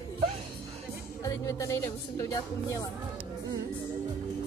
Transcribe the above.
A teď mi to nejde, musím to udělat uměle.